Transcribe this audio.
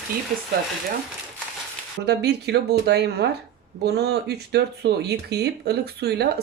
Yıkayıp ıslatacağım. Burada 1 kilo buğdayım var. Bunu 3-4 su yıkayıp ılık suyla.